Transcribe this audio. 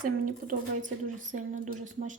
Це мені подобається дуже сильно, дуже смачно.